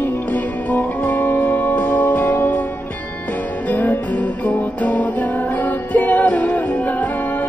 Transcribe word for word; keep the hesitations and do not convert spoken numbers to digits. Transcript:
にも泣くことだってあるんだ。